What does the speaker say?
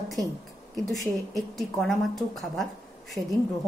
Thing, কিন্তু সে একটি কণামাত্র খাবার সেদিন গ্রহণ।